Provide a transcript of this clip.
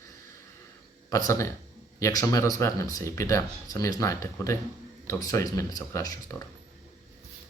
Пацани, якщо ми розвернемося і підемо, самі знаєте куди, то все і зміниться в кращу сторону.